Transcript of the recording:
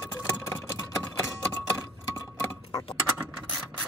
(no speech)